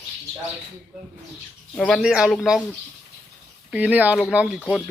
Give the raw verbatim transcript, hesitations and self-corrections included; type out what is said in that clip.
วันนี้เอาลูกน้อง ปีนี้เอาลูกน้องกี่คน